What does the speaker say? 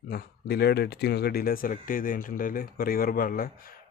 Delayed editing ഒക്കെ delay select ചെയ്ത് കഴിഞ്ഞിട്ടുണ്ടെങ്കിൽ ഇപ്പോൾ റിവർബാണുള്ള.